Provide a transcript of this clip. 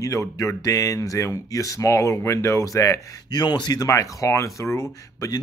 Your dens and your smaller windows that you don't see somebody crawling through, but you